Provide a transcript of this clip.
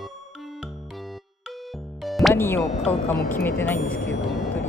何を買うかも決めてないんですけど、とり